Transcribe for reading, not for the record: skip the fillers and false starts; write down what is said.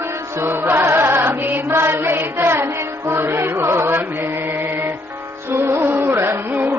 சுவாமி மலைதனில் உறைவோனே. சூரன்.